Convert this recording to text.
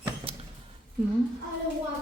No. Ale ładnie.